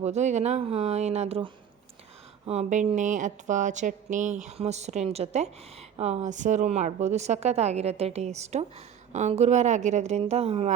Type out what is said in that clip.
ಇದನ್ನು ಏನಾದರೂ ಬೆಣ್ಣೆ ಅಥವಾ ಚಟ್ನಿ, ಮೊಸರಿನ ಜೊತೆ ಸರ್ವ್ ಮಾಡ್ಬೋದು. ಸಖತ್ತಾಗಿರುತ್ತೆ ಟೇಸ್ಟು. ಗುರುವಾರ ಆಗಿರೋದ್ರಿಂದ.